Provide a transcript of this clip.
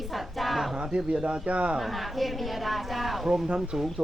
สัตว์เจ้า มหาเทพยดาเจ้า มหาเทพยดาเจ้า พรหมชั้นสูง